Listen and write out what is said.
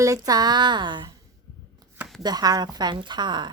เลยจ้า The Hierophant ค่ะ